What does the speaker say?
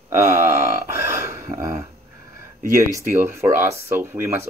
year still for us, so we must